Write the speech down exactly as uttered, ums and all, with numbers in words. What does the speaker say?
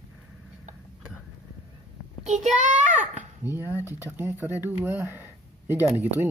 Tuh. Cicak. Iya, cicaknya ekornya dua. Ya jangan digituin.